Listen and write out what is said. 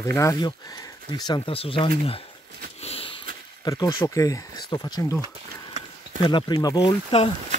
Novenario di Santa Susanna, percorso che sto facendo per la prima volta.